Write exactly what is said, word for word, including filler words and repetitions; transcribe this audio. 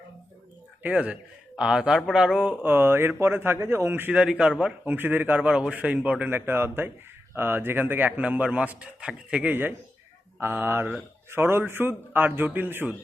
ঠিক আছে? আর তারপরে আরও এরপরে থাকে যে অংশীদারি কারবার। অংশীদারি কারবার অবশ্যই ইম্পর্টেন্ট একটা অধ্যায়, যেখান থেকে এক নাম্বার মাস্ট থেকেই যায়। আর সরল সুদ আর জটিল সুদ।